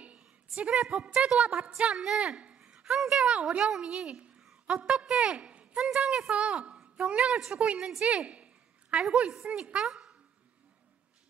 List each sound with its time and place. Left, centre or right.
0.0 s a woman's voice: centre